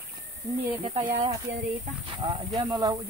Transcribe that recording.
Mire qué tallada esa piedrita. Ah, ya no la.